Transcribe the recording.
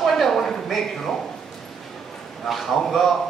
Point I wanted to make, ना खाऊंगा।